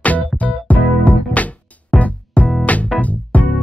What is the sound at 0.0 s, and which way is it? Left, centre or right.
Music, left.